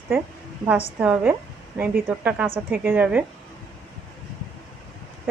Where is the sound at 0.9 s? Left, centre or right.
Centre.